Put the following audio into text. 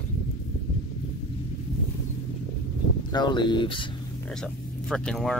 No leaves. There's a frickin' worm.